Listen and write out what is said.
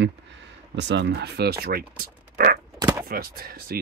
The sun, first rate. First, see.